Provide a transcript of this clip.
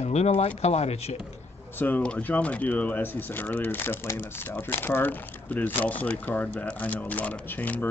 And Lunalight Kaleidochick. So Ojama Duo, as he said earlier, is definitely a nostalgic card, but it is also a card that I know a lot of